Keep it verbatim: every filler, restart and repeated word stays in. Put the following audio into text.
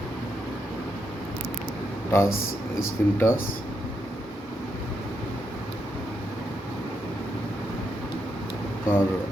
Touch screen touch. আপনার।